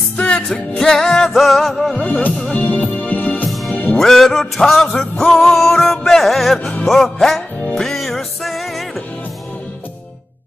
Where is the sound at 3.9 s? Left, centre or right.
Centre.